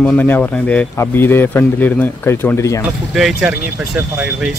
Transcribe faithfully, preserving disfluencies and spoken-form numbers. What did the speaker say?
തന്നെയാണ് പറഞ്ഞത്. അബീദേ ഫ്രണ്ടിലിരുന്ന് കഴിച്ചുകൊണ്ടിരിക്കുകയാണ്. ഫുഡ് കഴിച്ചിറങ്ങി, പക്ഷേ ഫ്രൈഡ് റൈസ്.